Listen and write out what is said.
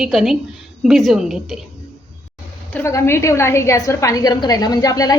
कणिक भिजवून घेते. तर बघा, मी ठेवलं आहे गॅसवर पाणी गरम करायला, म्हणजे आपल्याला.